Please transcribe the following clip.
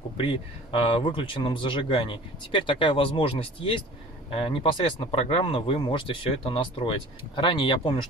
При выключенном зажигании. Теперь такая возможность есть. Непосредственно программно вы можете все это настроить. Ранее я помню,